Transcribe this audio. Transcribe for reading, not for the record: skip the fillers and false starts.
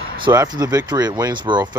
So after the victory at Waynesboro,